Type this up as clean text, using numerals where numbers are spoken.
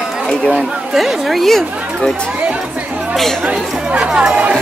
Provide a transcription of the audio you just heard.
How you doing? Good. How are you? Good.